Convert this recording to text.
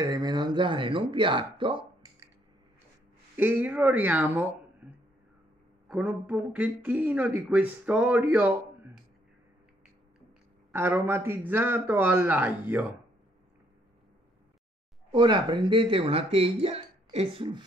Le melanzane in un piatto e irroriamo con un pochettino di quest'olio aromatizzato all'aglio. Ora prendete una teglia e sul